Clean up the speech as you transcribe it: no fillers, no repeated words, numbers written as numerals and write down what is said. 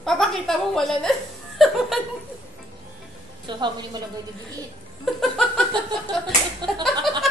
Papakita mo wala na. So, how many malunggay did you eat?